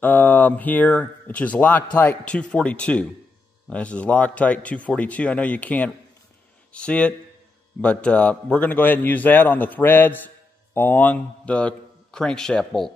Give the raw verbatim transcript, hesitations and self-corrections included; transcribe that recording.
um, here, which is Loctite two forty-two. This is Loctite two forty-two. I know you can't see it, but uh, we're gonna go ahead and use that on the threads on the crankshaft bolt.